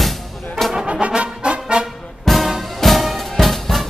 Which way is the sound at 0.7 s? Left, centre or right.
Centre.